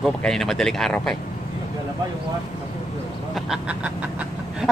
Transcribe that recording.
Ko, kanina madaling araw pa eh. Naglalaba yung wash.